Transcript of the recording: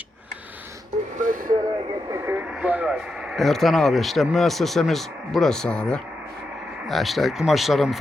Görüşmek üzere, 73, bay bay. Ertan abi, işte müessesemiz burası abi. Ya işte kumaşlarım.